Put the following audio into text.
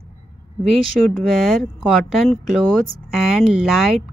We should wear cotton clothes and light.